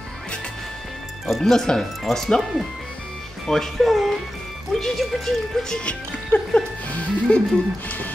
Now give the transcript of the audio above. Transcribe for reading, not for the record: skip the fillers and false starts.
Adın ne senin? Aslan mı? Aslan. Bucici buci buci.